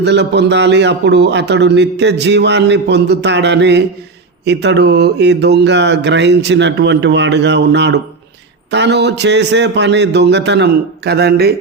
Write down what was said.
విడుదల పొందాలి, అప్పుడు అతడు నిత్య జీవాన్ని పొందుతాడని ఇతడు ఈ దొంగ గ్రహించినటువంటి వాడుగా ఉన్నాడు. తాను చేసే పని దొంగతనం కదండి.